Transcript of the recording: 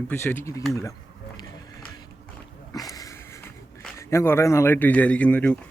ഇപ്പം ശരിക്കിരിക്കുന്നില്ല. ഞാൻ കുറേ നാളായിട്ട് വിചാരിക്കുന്നൊരു